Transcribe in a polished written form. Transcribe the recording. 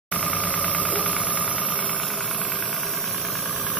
(no speech)